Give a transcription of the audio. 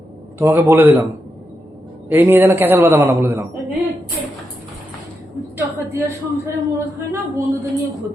তোমাকে বলে দিলাম, এই নিয়ে যেন ক্যাচাল বাঁধাবো না, বলে দিলাম। টাকা দিয়ে সংসারে মুরদ হয় না, বন্ধুদের নিয়ে ঘুরতে।